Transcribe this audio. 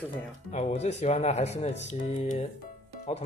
视频啊？啊，我最喜欢的还是那期奥特。